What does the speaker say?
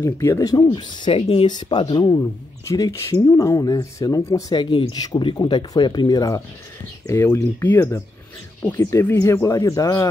Olimpíadas não seguem esse padrão direitinho, não, né? Você não consegue descobrir quando é que foi a primeira Olimpíada, porque teve irregularidade.